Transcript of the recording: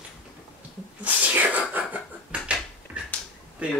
ってい